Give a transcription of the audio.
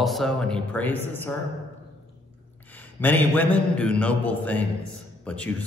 Also, and he praises her. Many women do noble things, but you